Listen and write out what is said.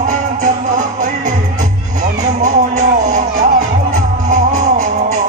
મન મોયો.